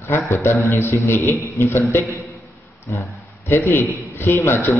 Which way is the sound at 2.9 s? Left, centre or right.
Left.